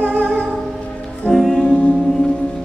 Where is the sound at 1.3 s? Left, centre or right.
Centre.